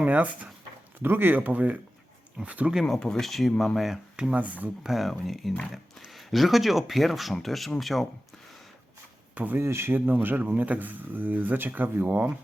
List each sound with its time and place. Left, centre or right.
0.0 s speech: centre
2.9 s speech: centre
4.3 s speech: centre
4.8 s speech: centre
9.3 s speech: centre
9.6 s speech: right